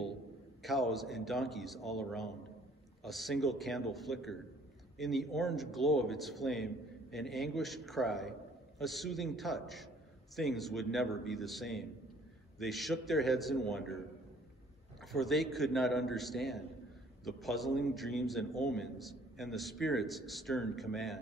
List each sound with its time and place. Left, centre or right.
0.6 s a man's voice: centre
15.1 s a man's voice: centre